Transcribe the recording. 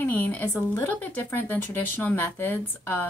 Is a little bit different than traditional methods of